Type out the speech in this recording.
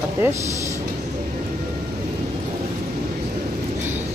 This.